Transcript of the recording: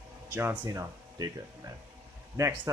John Cena did good, man. Next